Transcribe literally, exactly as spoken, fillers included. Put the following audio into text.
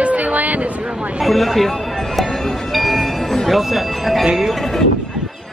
Disneyland is your land. Put it up here. You all set. Okay. Thank you.